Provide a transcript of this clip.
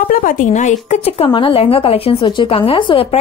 ஷாப்ல பாத்தீங்கன்னா எக்கச்சக்கமான லெஹங்கா கலெக்ஷன்ஸ் வச்சிருக்காங்க. ஸோ